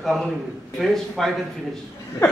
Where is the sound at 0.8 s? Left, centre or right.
Centre.